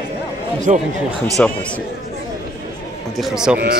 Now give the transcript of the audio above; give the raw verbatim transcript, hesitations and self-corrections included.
خمسة وخمسين. خمسة وخمسين. هادي خمسة وخمسين.